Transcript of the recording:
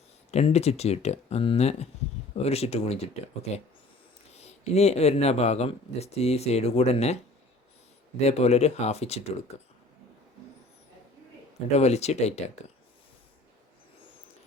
രണ്ട് ചുറ്റ് ചുറ്റുക, ഒന്ന് ഒരു ചുറ്റും കൂടി ചുറ്റുക. ഓക്കെ, ഇനി വരുന്ന ഭാഗം ജസ്റ്റ് ഈ സൈഡ് കൂടെ തന്നെ ഇതേപോലെ ഒരു ഹാഫ് ഇഞ്ച് ഇട്ട് കൊടുക്കുക. എന്നിട്ട് വലിച്ച് ടൈറ്റാക്കുക.